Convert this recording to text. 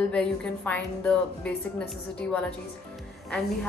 Where you can find the basic necessity wala cheez. And we